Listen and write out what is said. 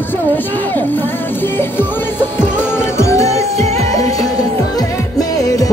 마치 꿈에서 꿈을 꾼 듯이 널 찾아서 헤매다.